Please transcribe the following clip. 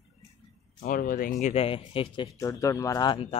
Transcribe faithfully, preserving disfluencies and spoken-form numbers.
ನೋಡ್ಬೋದು ಹೆಂಗಿದೆ, ಎಷ್ಟೆಷ್ಟು ದೊಡ್ಡ ದೊಡ್ಡ ಮರ ಅಂತ.